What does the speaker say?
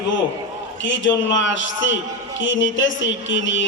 কি জন্য আসছি, কি নিতেছি, কি নিয়ে।